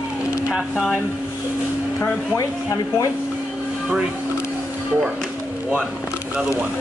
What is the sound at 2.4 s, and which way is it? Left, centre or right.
Speech, left.